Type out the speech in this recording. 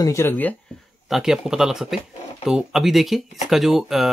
नीचे रख दिया है ताकि आपको पता लग सकते। तो अभी देखिए इसका जो